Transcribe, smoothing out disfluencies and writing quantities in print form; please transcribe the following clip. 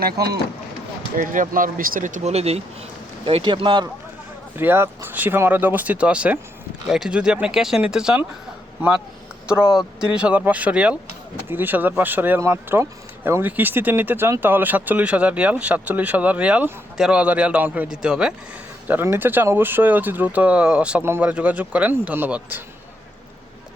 এখন এটি আপনার বিস্তারিত বলে দিই। এটি আপনার রিয়াদ শিফা মারদে অবস্থিত আছে। এটি যদি আপনি ক্যাশে নিতে চান মাত্র 30,500 রিয়াল, 30,500 রিয়াল মাত্র। এবং যদি কিস্তিতে নিতে চান তাহলে 47,000 Real, 47,000 Real, 13,000 Real down payment দিতে হবে। যারা নিতে চান অবশ্যই অতি দ্রুত হোয়াটসঅ্যাপ নম্বরে যোগাযোগ করেন। ধন্যবাদ।